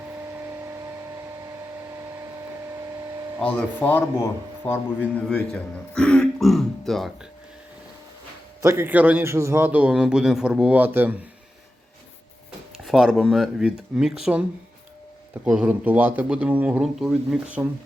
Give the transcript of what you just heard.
Але фарбу він не витягне. Так. Так як я раніше згадував, ми будемо фарбувати фарбами від Mixon. Також ґрунтувати будемо ґрунту від Mixon.